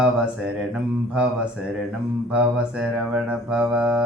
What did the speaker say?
భవ శరణం భవ శరణం భవ శరవణ భవ.